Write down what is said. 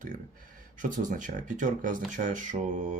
Що це означає? П'ятерка означає, що